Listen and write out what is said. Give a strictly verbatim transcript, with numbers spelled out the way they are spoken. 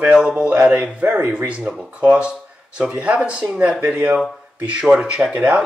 Available at a very reasonable cost. So if you haven't seen that video, be sure to check it out.